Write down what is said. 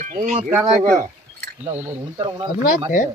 ಇಲ್ಲ, ಒಬ್ಬರು ಉಣ್ತಾರ ಉಣಲ್ಲ.